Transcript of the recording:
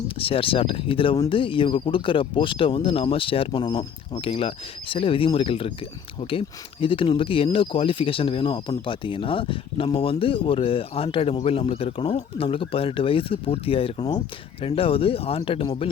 Share chat இதில் வந்து இவங்க கொடுக்குற போஸ்ட்டை வந்து நாம் ஷேர் பண்ணணும். ஓகேங்களா? சில விதிமுறைகள் இருக்குது. ஓகே, இதுக்கு நம்மளுக்கு என்ன குவாலிஃபிகேஷன் வேணும் அப்படின்னு பார்த்தீங்கன்னா, நம்ம வந்து ஒரு ஆண்ட்ராய்டு மொபைல் நம்மளுக்கு இருக்கணும், நம்மளுக்கு 18 வயசு பூர்த்தியாக இருக்கணும். ரெண்டாவது ஆண்ட்ராய்டு மொபைல்.